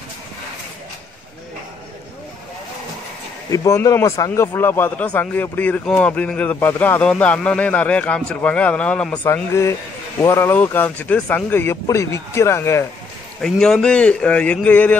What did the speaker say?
இப்போ வந்து நம்ம சங்கை ஃபுல்லாக பார்த்துட்டோம். சங்கு எப்படி இருக்கும் அப்படிங்கிறத பார்த்துட்டோம். அதை வந்து அண்ணனே நிறையா காமிச்சிருப்பாங்க. அதனால் நம்ம சங்கு ஓரளவு காமிச்சிட்டு சங்கை எப்படி விற்கிறாங்க இங்கே வந்து எங்கள் ஏரியா.